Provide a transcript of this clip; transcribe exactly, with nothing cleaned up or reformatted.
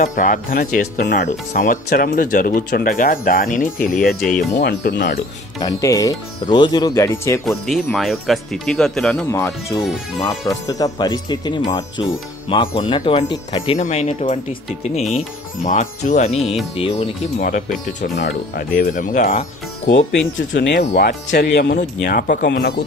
ప్రార్థన చేస్తున్నాడు. సంవత్సరములు జరుగుచుండగా దానిని తెలియజేయము అంటున్నాడు. అంటే రోజులు గడిచే కొద్దీ మా యొక్క స్థితిగతులను మార్చు, మా ప్రస్తుత పరిస్థితిని మార్చు, మాకున్నటువంటి కఠినమైనటువంటి స్థితిని మార్చు అని దేవునికి మొరపెట్టుచున్నాడు. అదేవిధముగా కోపించుచునే వాత్సల్యమును జ్ఞాపకమునకు